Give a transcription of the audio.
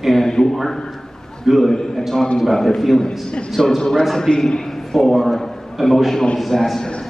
And who aren't good at talking about their feelings. So it's a recipe for emotional disaster.